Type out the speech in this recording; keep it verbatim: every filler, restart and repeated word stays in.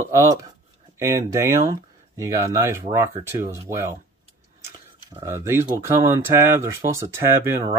Up and down. You got a nice rocker too as well. Uh, these will come untabbed. They're supposed to tab in right.